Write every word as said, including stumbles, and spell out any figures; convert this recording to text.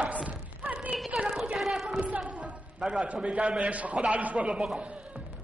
Hát nincs igaz a kutyánál, komisszár. Meglátja, még elmegyek, s a kanál is bőlöm magam.